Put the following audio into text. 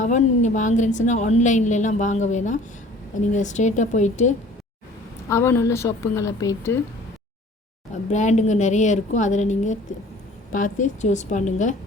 அவன் நீங்கள் வாங்குறேன்னு சொன்னால் ஆன்லைன்லலாம் வாங்க வேணாம். நீங்கள் ஸ்ட்ரெயிட்டாக போயிட்டு அவன் உள்ள ஷாப்புங்களை போயிட்டு பிராண்டுங்க நிறைய இருக்கும். அதில் நீங்கள் பார்த்து சூஸ் பண்ணுங்கள்.